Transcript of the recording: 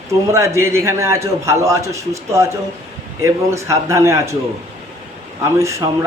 তোমরা যে যেখানে আছো ভালো আছো, সুস্থ আছো এবং সাবধানে আছো। আমি সম্রাট।